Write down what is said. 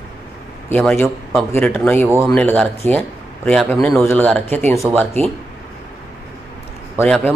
ये हमारी जो पंप की रिटर्न है वो हमने लगा रखी है और यहाँ पे हमने नोजल लगा रखी है 300 बार की। और यहाँ पे हम